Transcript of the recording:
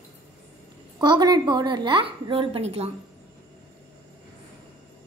Coconut பவுடரில் role பண்ணிக்கலாம்.